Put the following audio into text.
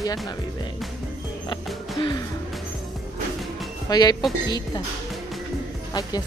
Navideñas. Hoy hay poquitas. Aquí.